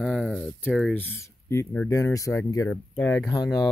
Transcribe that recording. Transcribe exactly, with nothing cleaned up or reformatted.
Uh, Terry's eating her dinner so I can get her bag hung up.